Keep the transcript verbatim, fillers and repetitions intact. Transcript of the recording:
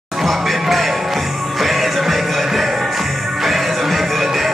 Poppin' bag, bands will make her dance. Bands will make her dance.